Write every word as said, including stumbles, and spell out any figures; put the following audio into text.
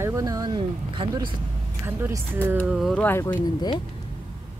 이거는 간도리스, 간도리스로 알고 있는데.